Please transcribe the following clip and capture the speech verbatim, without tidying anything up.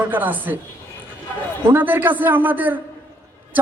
সরকার আছে, ওনাদের কাছে আমাদের।